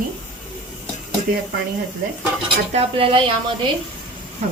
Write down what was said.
इथे ह्यात पाणी घातलंय. आता आपल्याला यामध्ये.